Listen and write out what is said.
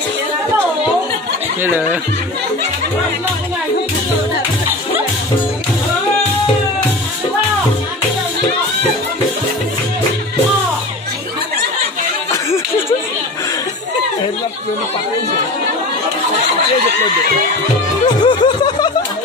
Hello.